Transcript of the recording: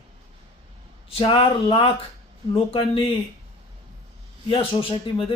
4 लाख लोकांनी या सोसायटीमध्ये.